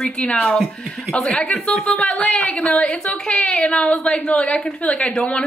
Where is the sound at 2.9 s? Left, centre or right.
Left.